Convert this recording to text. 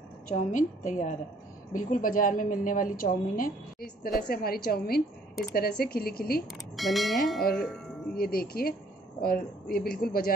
Chowmein तैयार है। बिल्कुल बाज़ार में मिलने वाली चाउमीन है। इस तरह से हमारी चाउमीन इस तरह से खिली खिली बनी है और ये देखिए, और ये बिल्कुल बाज़ार।